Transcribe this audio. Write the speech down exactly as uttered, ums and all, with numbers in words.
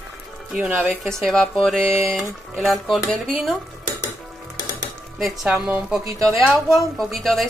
Y una vez que se evapore el alcohol del vino, le echamos un poquito de agua, un poquito de